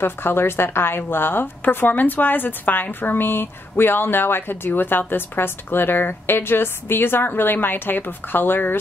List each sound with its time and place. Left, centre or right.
0.0 s a woman's voice: left